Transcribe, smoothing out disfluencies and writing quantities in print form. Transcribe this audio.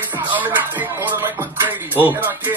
I'm in the pink corner like McGrady. Oh. And I did.